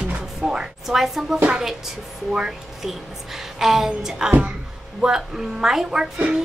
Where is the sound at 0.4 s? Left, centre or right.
Centre.